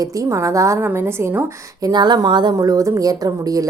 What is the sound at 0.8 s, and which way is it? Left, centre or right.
Speech, right.